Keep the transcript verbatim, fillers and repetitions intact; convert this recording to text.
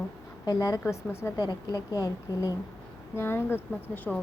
അപ്പോൾ എല്ലാവരും ക്രിസ്മസിന്റെ തിരക്കിലൊക്കെ ആയിരിക്കുമല്ലേ? ഞാനും ക്രിസ്മസിന് ഷോപ്പ്.